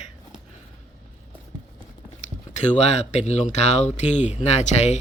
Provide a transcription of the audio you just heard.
ถือว่าเป็นรองเท้าที่น่าใช้